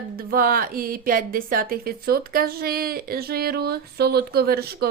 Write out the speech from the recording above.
2,5% жиру, солодковершкове.